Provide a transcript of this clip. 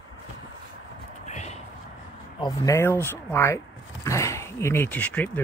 Of nails, like you need to strip the